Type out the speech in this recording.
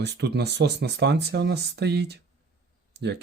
Ось тут насосна станція у нас стоїть. Як